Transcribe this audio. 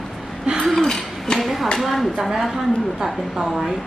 เล็กเลยค่ะเพราะว่าหนูจำได้ว่าข้างนี้หนูตัดเป็นตอไว้